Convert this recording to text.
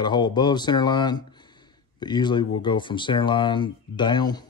Got a hole above center line, but usually we'll go from center line down.